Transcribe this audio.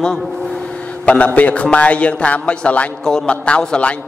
ប៉ុន្តែពាក្យខ្មែរយើងថាម៉េចស្រឡាញ់កូនមកតៅស្រឡាញ់។